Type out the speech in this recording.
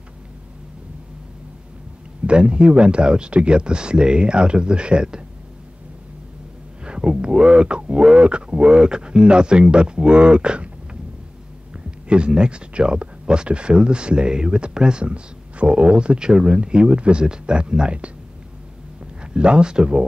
Then he went out to get the sleigh out of the shed. Work, work, work, nothing but work. His next job was to fill the sleigh with presents for all the children he would visit that night. Last of all,